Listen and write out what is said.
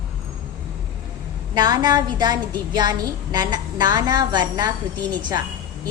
నానావిధాని దివ్యాని నానా వర్ణాకృతిని చ.